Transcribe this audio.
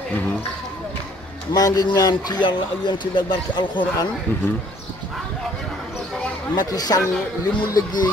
Maa ngi ñaan ci Yàlla ak yonent bi, barke Alxuraan. Macky Sall li mu liggéey.